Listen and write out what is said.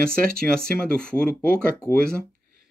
Certinho acima do furo, pouca coisa.